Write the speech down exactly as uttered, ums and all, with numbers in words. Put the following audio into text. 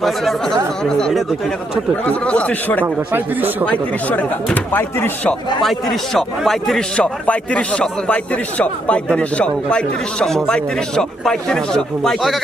হয়ে গেল। দেখি ছোট একটি পঁচিশশো টাকা, পঁয়ত্রিশশো টাকা, পঁয়ত্রিশশো, পঁয়ত্রিশশো, পঁয়ত্রিশশো, পঁয়ত্রিশশো, পঁয়ত্রিশশো, পঁয়ত্রিশশো, পঁয়ত্রিশশো, পঁয়ত্রিশশো, পঁয়ত্রিশশো, পঁয়ত্রিশশো।